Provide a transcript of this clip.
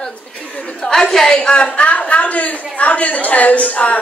Okay, I'll do the toast.